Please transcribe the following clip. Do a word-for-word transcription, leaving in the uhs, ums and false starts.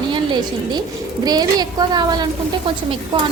ఆనియన్లు వేసింది. గ్రేవీ ఎక్కువ కావాలనుకుంటే కొంచెం ఎక్కువ.